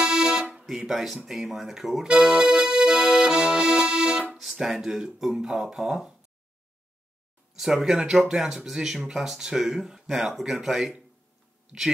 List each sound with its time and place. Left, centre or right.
0.0 s music: centre
0.7 s speech: centre
2.0 s music: centre
4.4 s speech: centre
7.5 s speech: centre